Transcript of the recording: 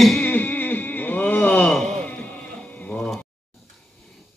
الله. الله.